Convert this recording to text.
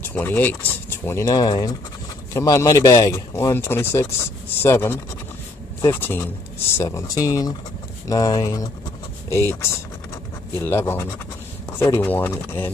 28, 29. Come on, money bag. 1, 26, 7, 15, 17, 9, 8, 11, 31, and